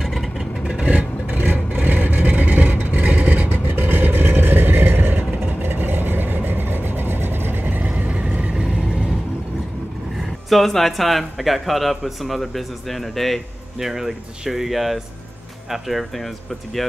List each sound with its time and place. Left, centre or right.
0.0 s vehicle: centre
0.7 s vehicle: right
1.2 s vehicle: right
10.5 s a man's voice: centre